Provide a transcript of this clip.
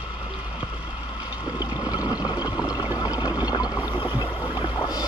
(no speech)